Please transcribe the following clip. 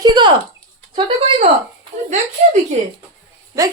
কি গো ছোট কই গো, দেখি দিকে।